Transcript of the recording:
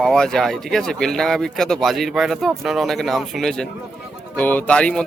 পাওয়া যায়, ঠিক আছে। বেলডাঙ্গা বিখ্যাত বাজির পায়রা তো আপনারা অনেকে নাম শুনেছেন, তো তারই মধ্যে।